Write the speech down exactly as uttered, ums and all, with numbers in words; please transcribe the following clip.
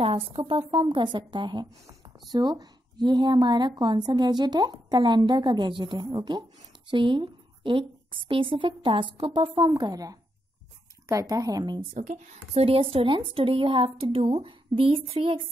Task को perform कर सकता है। सो, ये है हमारा कौन सा गैजेट है, कैलेंडर का गैजेट है। ओके, सो ये एक स्पेसिफिक टास्क को परफॉर्म कर रहा है, करता है means. Okay, so dear students, today you have to do these three.